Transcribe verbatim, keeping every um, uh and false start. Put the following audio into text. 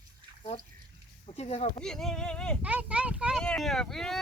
ครับโอเคครับ นี่นี่นี่นี่ เฮ้ยเฮ้ยเฮ้ย นี่พี่